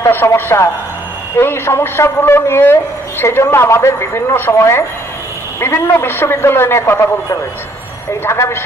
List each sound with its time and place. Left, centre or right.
0.3 s a woman's voice: left
8.1 s a man's voice: left